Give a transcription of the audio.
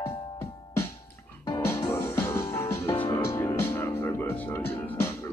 Oh, Father,